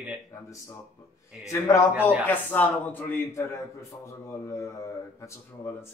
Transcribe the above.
Grande stop. Sembrava un po' Cassano contro l'Inter, quel famoso gol, penso il primo gol in